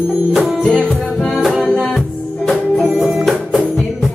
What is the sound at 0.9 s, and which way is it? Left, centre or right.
Music, centre.